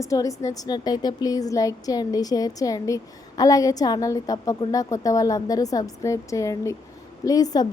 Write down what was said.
Stories నచ్చినట్టయితే please like చేయండి, share చేయండి. అలాగే ఛానల్ని తప్పకుండా కొత్త వాళ్ళందరూ సబ్స్క్రైబ్ చేయండి. ప్లీజ్.